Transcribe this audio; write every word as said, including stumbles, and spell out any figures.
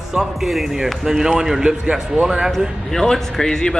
Suffocating in here. Then you know when your lips get swollen after? You know what's crazy about